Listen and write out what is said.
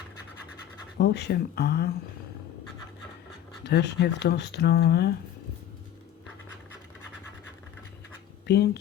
8A. Też nie w tą stronę. 5.